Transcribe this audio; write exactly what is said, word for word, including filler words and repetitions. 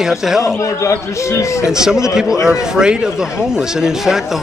Have to help. And some of the people are afraid of the homeless. And in fact, the